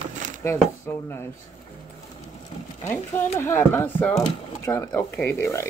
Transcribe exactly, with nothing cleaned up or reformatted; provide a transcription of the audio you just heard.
That is so nice. I ain't trying to hide myself. I'm trying to, okay, there right.